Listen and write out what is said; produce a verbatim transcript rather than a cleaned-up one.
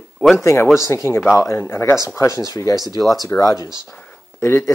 One thing I was thinking about, and, and I got some questions for you guys to do lots of garages. It, it,